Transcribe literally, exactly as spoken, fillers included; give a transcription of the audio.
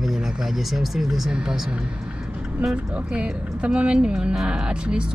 Venye nakaaje, si I'm still the same person. Not okay. The moment nimeona at least.